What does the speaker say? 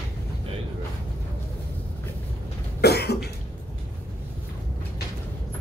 Yeah, he's ready.